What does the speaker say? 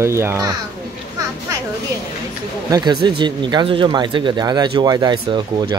可以啊。太和店也没吃过。那可是其实你干脆就买这个，等下再去外带石二锅就。